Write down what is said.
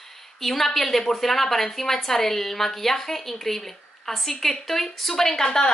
Y una piel de porcelana para encima echar el maquillaje, increíble. Así que estoy súper encantada.